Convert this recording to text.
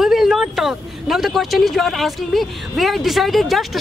We will not talk. Now the question is you are asking me, we have decided just to